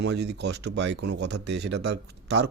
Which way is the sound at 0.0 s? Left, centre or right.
Right.